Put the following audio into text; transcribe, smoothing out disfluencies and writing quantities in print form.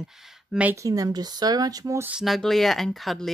Making them just so much more snugglier and cuddlier.